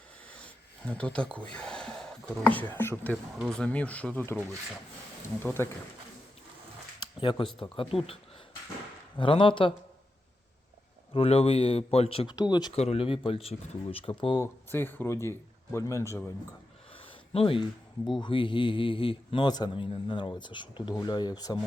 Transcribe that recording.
Ну то такой. Коротше, щоб ти розумів, що тут робиться. Ну то таке. Якось так. А тут граната, рульовий пальчик втулочка, рульовий пальчик втулочка. По цих вроді більш-менш живенько. Ну і був гі-гі-гі-гі. Ну оце мені не нравиться, що тут гуляє в самому.